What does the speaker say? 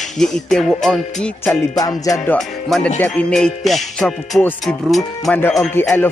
Ye ite wo ong ki chali bam jado. Manda dep ine ite chor propose ki bru. Manda ong ki I love.